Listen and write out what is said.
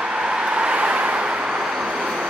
(no speech)